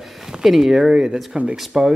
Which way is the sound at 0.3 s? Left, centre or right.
Centre.